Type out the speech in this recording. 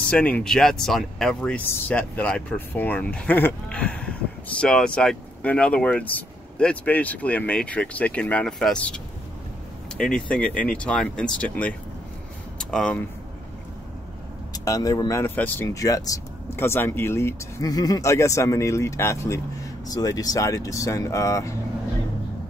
Sending jets on every set that I performed. So it's like, in other words, it's basically a matrix. They can manifest anything at any time instantly. And they were manifesting jets because I'm elite. I guess I'm an elite athlete. So they decided to send